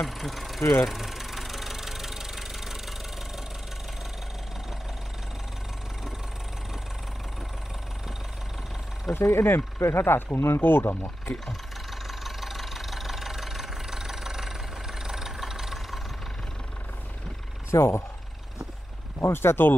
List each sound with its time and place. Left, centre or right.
0.0 s engine: centre
9.1 s speech: left
12.1 s vehicle: centre
17.6 s speech: left
19.2 s speech: left